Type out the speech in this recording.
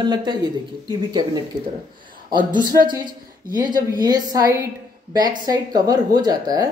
लगता है, ये देखिए टीवी कैबिनेट की तरह। और दूसरा चीज, ये जब ये side back side cover हो जाता है।